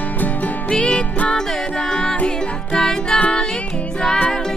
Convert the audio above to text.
Le beat en dedans et la tête dans les airs.